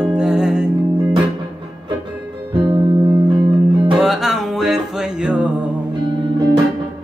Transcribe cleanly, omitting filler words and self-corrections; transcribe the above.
Back. Boy, I'm waiting for you.